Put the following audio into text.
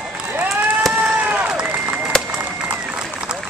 Yeah!